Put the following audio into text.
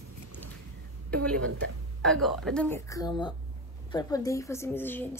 Eu vou levantar agora da minha cama pra poder ir fazer minhas higienes.